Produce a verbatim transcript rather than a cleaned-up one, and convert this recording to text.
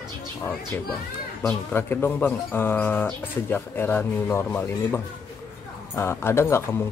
Oke Bang. Bang, terakhir dong Bang, eh, sejak era new normal ini Bang, eh, ada nggak kemungkinan